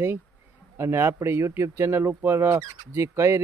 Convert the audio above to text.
અને આપણી YouTube channel ઉપર જે કઈ.